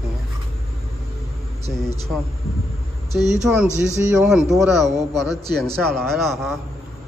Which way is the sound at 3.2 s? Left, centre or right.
Centre.